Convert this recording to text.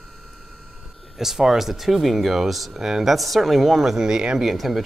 As far as the tubing goes, and that's certainly warmer than the ambient temperature.